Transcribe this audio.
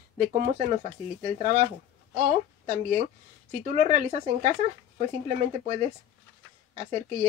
De cómo se nos facilita el trabajo. O también, si tú lo realizas en casa, pues simplemente puedes hacer que llegue.